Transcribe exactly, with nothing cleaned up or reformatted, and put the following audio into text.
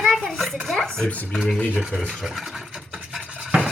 Kadar karıştıracağız. Hepsi birbirine iyice karışacak.